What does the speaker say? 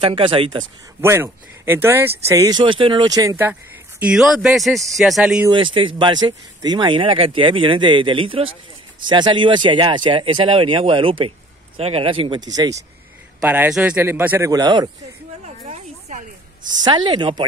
Están casaditas. Bueno, entonces se hizo esto en el 80 y dos veces se ha salido este embalse. ¿Te imaginas la cantidad de millones de litros? Se ha salido hacia allá, hacia esa es la avenida Guadalupe, esa es la carrera 56. Para eso es este el embalse regulador. Se sube la grada y sale. Sale, no, por